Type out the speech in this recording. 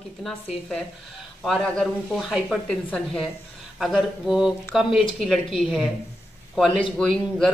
कितना सेफ है। और अगर उनको हाइपरटेंशन है, अगर वो कम एज की लड़की है, कॉलेज गोइंग।